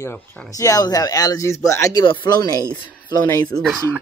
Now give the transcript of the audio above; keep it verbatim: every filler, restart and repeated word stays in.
She always have allergies, but I give her Flonase. Flonase is what she.